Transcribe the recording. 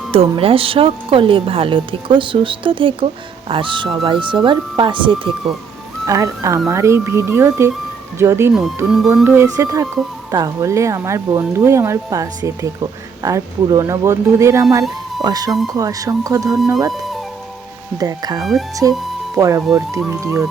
তোমরা সকলে ভালো থেকো, সুস্থ থেকো, আর সবাই সবার পাশে থেকো। আর আমার এই ভিডিওতে যদি নতুন বন্ধু এসে থাকো, তাহলে আমার বন্ধুই আমার পাশে থেকো। আর পুরনো বন্ধুদের আমার অসংখ্য অসংখ্য ধন্যবাদ। দেখা হচ্ছে পরবর্তী ভিডিও।